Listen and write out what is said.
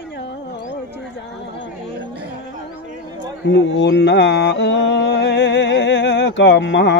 Nun na ơi, kăm ma.